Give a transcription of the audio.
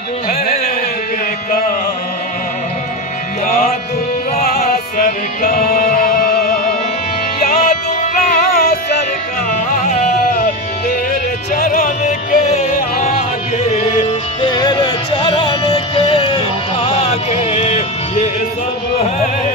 है बेकार, या दुल्ला सरकार, या दुल्ला सरकार, तेरे चरण के आगे, तेरे चरण के आगे ये सब है।